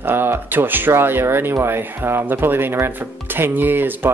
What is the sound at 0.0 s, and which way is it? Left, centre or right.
Speech, right.